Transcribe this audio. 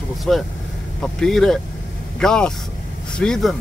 Sve papire, gas, Sweden.